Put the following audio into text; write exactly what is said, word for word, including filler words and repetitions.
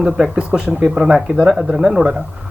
ಒಂದು practice question ಪೇಪರನ್ನು ಹಾಕಿದ್ದಾರೆ, ಅದನ್ನು ನೋಡೋಣ.